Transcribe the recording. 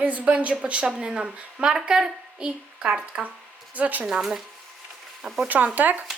Więc będzie potrzebny nam marker i kartka. Zaczynamy. Na początek.